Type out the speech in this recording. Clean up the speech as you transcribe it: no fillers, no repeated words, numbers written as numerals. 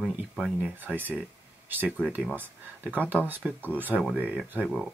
面いっぱいにね、再生してくれています。で、簡単なスペック、最後。